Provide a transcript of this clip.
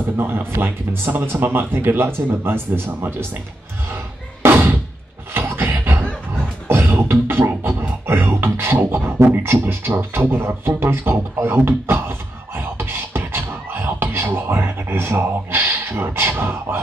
I could not outflank him, and some of the time I might think good luck to him, but most of the time I just think, fuck him. I hope he broke. I hope he choke when he took his chance, choke that freebase coke. I hope he cough. I hope he spit. I hope he's lying in his own shit. I